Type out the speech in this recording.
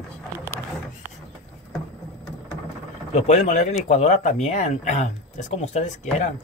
Lo pueden moler en licuadora también. Es como ustedes quieran.